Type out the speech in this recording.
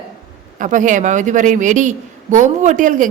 അപ്പൊ ഹേമാവതി പറയും, എടി ബോംബ് പൊട്ടിയാൽ